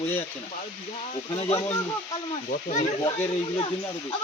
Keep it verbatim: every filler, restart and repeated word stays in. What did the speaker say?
বোঝা যাচ্ছে না। ওখানে যেমন এই বকের এইগুলোর জন্য আরো বেশি।